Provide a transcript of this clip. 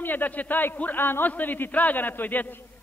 Da će taj Kur'an ostaviti traga na toj djeci.